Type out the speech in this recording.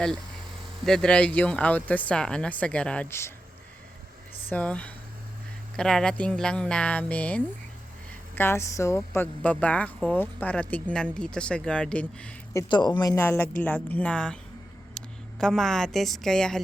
The drive yung auto sa garage. So, kararating lang namin. Kaso, pagbaba ko para tignan dito sa garden, ito oh, may nalaglag na kamatis. Kaya.